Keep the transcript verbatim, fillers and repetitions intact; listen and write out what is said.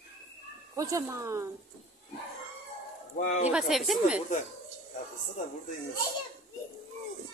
Kocaman. Liva, Wow, kapısı da sevdin mi? Burada. Kapısı da buradaymış.